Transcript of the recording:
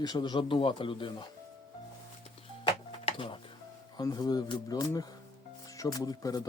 Жаднувата людина. Так, ангели влюблених, що будуть передавати?